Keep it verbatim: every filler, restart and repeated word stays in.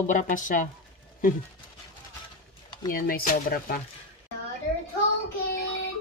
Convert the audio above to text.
Sobra pa siya. Yan, may sobra pa. Another token.